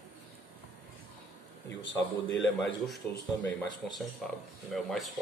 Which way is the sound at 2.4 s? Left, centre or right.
Centre.